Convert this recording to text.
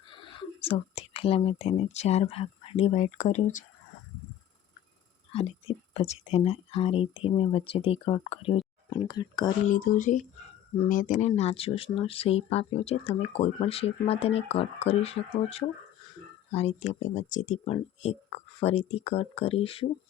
સૌથી પહેલાં મેં તેને ચાર ભાગમાં ડિવાઈડ કર્યું છે આ રીતે. પછી તેને આ રીતે મેં વચ્ચેથી કટ કર્યું, પણ કટ કરી લીધું છે. મેં તેને નાચોસનો શેપ આપ્યો છે. તમે કોઈ પણ શેપમાં તેને કટ કરી શકો છો. આ રીતે આપણે વચ્ચેથી પણ એક ફરીથી કટ કરીશું.